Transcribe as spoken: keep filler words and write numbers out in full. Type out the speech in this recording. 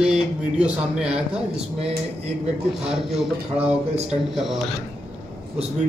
ये एक वीडियो सामने आया था जिसमें एक व्यक्ति थार के ऊपर खड़ा होकर स्टंट कर रहा था। उस वीडियो।